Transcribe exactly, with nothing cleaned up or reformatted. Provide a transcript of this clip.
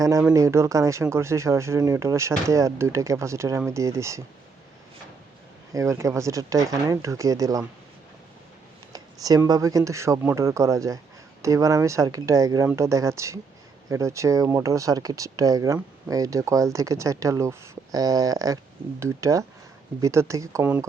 এখানে আমি neutral connection করছি সরাসরি নিউট্রালের সাথে, আর দুইটা ক্যাপাসিটার আমি দিয়ে দিছি। এবার ক্যাপাসিটারটা এখানে ঢুকিয়ে দিলাম। সেমভাবে কিন্তু সব মোটর করা যায়। তো এবার আমি সার্কিট ডায়াগ্রামটা দেখাচ্ছি। এটা হচ্ছে motor circuit diagram. এই যে কয়েল থেকে চারটা লুপ, এক দুইটা ভিতর থেকে কমন।